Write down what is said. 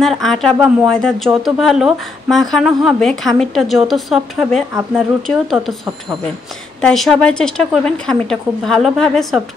আটা বা ময়দা যত ভালো মাখানো হবে, খামিরটা যত সফট হবে, আপনার রুটিও তত সফট হবে। তাই সবাই চেষ্টা করবেন খামিরটা খুব ভালোভাবে সফট।